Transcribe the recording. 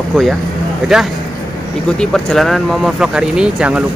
Ya. Udah, ikuti perjalanan Momon Vlog hari ini. Jangan lupa.